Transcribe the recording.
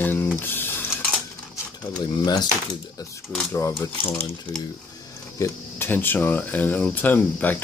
And totally massacred a screwdriver trying to get tension on it, and it'll turn back.